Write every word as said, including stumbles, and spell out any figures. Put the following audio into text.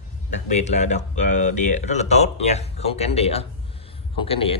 Đặc biệt là đọc uh, đĩa rất là tốt nha, không kén đĩa, không kén đĩa.